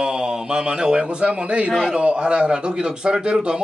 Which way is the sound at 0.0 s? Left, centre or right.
Centre.